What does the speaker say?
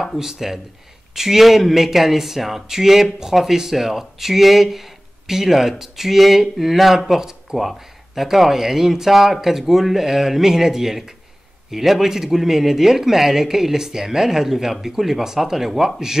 أستاذ. Tu es mécanicien, tu es professeur, tu es pilote, tu es n'importe quoi. D'accord؟ يعني انت كتقول المهنة ديالك. الا بغيتي تقول المهنة ديالك ما عليك الا استعمال هذا le verbe بكل بساطة اللي هو je.